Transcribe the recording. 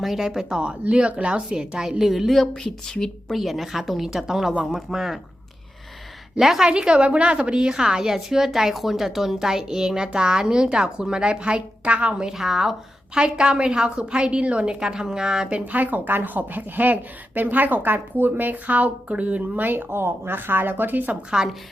ไม่ได้ไปต่อเลือกแล้วเสียใจหรือเลือกผิดชีวิตเปลี่ยนนะคะ ตรงนี้จะต้องระวังมากๆ และใครที่เกิดวันพฤหัสบดีค่ะ อย่าเชื่อใจคนจะจนใจเองนะจ๊ะ เนื่องจากคุณมาได้ไพ่เก้าไม้เท้าไพ่เก้าไม้เท้าคือไพ่ดิ้นรนในการทำงาน เป็นไพ่ของการหอบแหกๆเป็นไพ่ของการพูดไม่เข้ากลืนไม่ออกนะคะ แล้วก็ที่สำคัญ